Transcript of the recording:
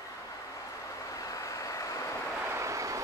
(no speech)